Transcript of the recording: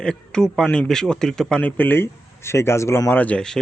একটু পানি বেশি অতিরিক্ত পানি পেলেই সেই গাছগুলো মারা যায়।